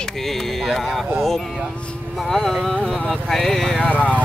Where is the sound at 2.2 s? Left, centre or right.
Centre.